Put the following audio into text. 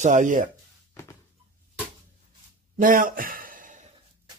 So, yeah. Now,